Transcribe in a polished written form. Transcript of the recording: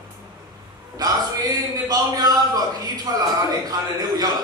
ဒါဆိုရင်နှစ်ပေါင်းများစွာခရီးထွက်လာကနေခါနန်ထဲကိုရောက်လာ။